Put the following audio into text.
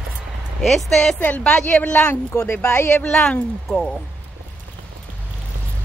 Este es el Valle Blanco de Valle Blanco.